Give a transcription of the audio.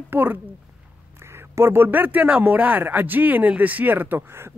Por volverte a enamorar allí en el desierto.